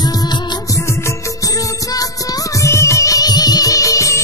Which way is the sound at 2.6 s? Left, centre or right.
Left.